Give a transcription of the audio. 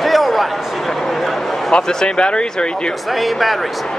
Still running. Off the same batteries, or you do? Off the same batteries.